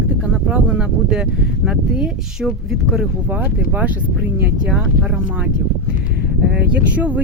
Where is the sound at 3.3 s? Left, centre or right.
Right.